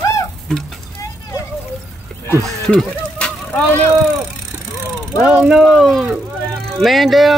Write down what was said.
Oh no! Oh no! Man down!